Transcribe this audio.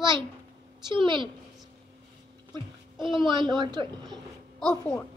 Like 2 minutes. Or 1 or 3 or 4.